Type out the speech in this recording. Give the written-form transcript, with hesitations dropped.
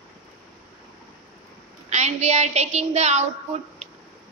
And we are taking the output.